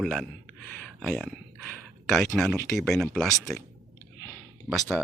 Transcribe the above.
Ulan. Ayan. Kahit na anong tibay ng plastic. Basta.